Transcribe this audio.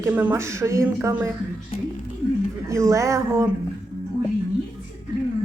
Такими машинками і лего.